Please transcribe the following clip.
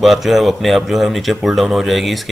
बार जो है वो अपने आप जो है नीचे पुल डाउन हो जाएगी। इसके।